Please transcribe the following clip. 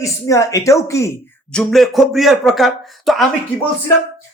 ইসমিয়া, এটাও কি জুমলে খবরিয়ার প্রকার। তো আমি কি বলছিলাম?